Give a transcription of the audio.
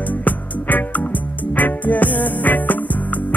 Yeah.